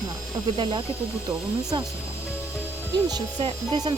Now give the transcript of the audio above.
Видаляти побутовими засобами. Інше це.